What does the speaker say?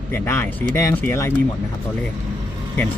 เปลี่ยนได้สีแดงสีอะไรมีหมดนะครับ ตัวเลข เปลี่ยน